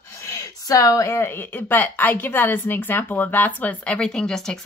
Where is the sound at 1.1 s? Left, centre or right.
Left.